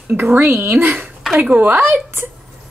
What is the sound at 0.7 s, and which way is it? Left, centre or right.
Speech, right.